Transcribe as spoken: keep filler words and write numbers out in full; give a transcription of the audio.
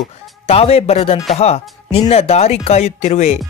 ತಾವೇ ಬರೆದಂತಹ ನಿನ್ನ ದಾರಿ ಕಾಯುತ್ತಿರುವೆ.